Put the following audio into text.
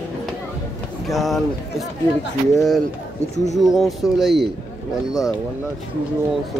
Calme et spirituel et toujours ensoleillé. Wallah, wallah, toujours ensoleillé.